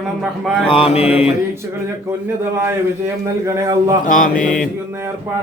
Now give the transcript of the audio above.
റഹ്മാനെ. ആമീൻ. പരീക്ഷകളിലൊക്കെ ഉന്നതമായ വിജയം നൽകണേ അല്ലാഹ്. ആമീൻ. ചെയ്യുന്ന ഏർപ്പാട്.